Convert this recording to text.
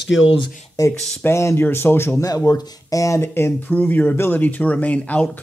Skills, expand your social network, and improve your ability to remain out.